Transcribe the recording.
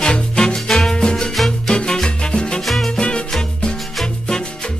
(no speech)